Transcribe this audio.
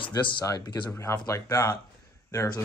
This side, because if we have it like that, there's a